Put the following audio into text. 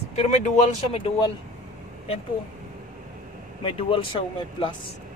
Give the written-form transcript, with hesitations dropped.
Pero may dual siya, may dual. Ayan po. May dual siya o may plus.